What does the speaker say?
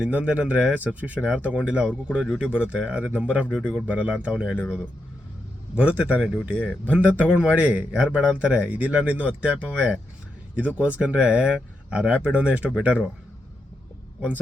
ಇನ್ನೊಂದೇನೆಂದರೆ, subscription ಯಾರು ತೊಗೊಂಡಿಲ್ಲ ಅವ್ರಿಗೂ ಕೂಡ ಡ್ಯೂಟಿ ಬರುತ್ತೆ. ಆದರೆ ನಂಬರ್ ಆಫ್ ಡ್ಯೂಟಿಗಳು ಬರಲ್ಲ ಅಂತ ಅವನು ಹೇಳಿರೋದು. ಬರುತ್ತೆ ತಾನೇ ಡ್ಯೂಟಿ? ಬಂದ ತೊಗೊಂಡು ಮಾಡಿ, ಯಾರು ಬೇಡ ಅಂತಾರೆ? ಇದಿಲ್ಲ ಅಂದ್ರೆ ಇನ್ನೂ 10 ಆ್ಯಪವೇ. ಇದಕ್ಕೋಸ್ಕಂದ್ರೆ ಆ ರ್ಯಾಪಿಡೋನೇ ಎಷ್ಟೋ ಬೆಟರು. ಒಂದು.